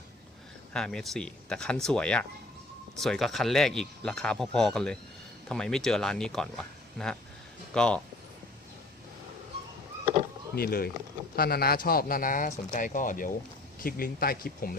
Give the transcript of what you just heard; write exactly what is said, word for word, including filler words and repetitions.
ห้าเมตรสี่แต่คันสวยอะ่ะ สวยกว่าคันแรกอีกราคาพอๆกันเลยทำไมไม่เจอร้านนี้ก่อนวะนะฮะ ก็ นี่เลย ถ้านานาชอบนานาสนใจก็เดี๋ยวคลิกลิงก์ใต้คลิปผมเลย